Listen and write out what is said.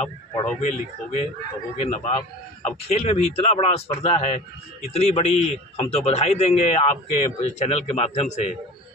पढ़ोगे लिखोगे तो होगे नवाब। अब खेल में भी इतना बड़ा स्पर्धा है, इतनी बड़ी, हम तो बधाई देंगे आपके चैनल के माध्यम से।